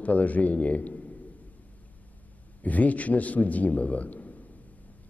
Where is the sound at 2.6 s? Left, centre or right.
Left.